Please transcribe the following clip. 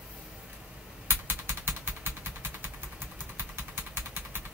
(no speech)